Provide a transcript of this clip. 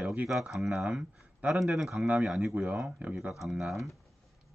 여기가 강남, 다른 데는 강남이 아니고요. 여기가 강남.